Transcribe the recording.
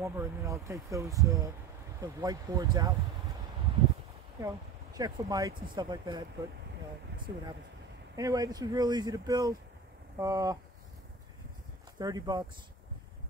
Warmer, and then I'll take those white boards out. You know, check for mites and stuff like that, but you know, see what happens. Anyway, this was real easy to build. 30 bucks.